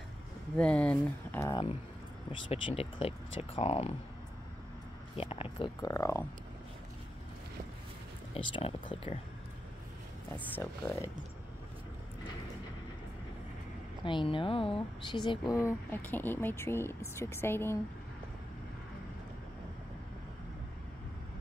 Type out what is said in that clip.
Then we're switching to click to calm. Yeah, good girl. I just don't have a clicker. That's so good. I know. She's like, oh, I can't eat my treat. It's too exciting.